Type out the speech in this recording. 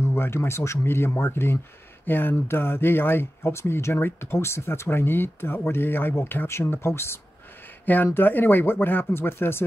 do my social media marketing. And the AI helps me generate the posts if that's what I need, or the AI will caption the posts. And anyway, what happens with this